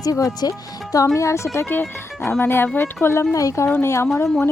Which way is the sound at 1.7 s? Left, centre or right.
Left.